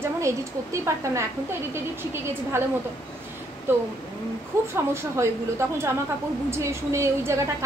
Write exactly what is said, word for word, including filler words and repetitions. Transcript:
যেমন এডিট করতেই পারতাম না, এখন তো এডিট এডিট শিখে গেছি ভালো মতো। তো খুব সমস্যা হয় ওগুলো, তখন জামা কাপড় বুঝে শুনে ওই জায়গাটা।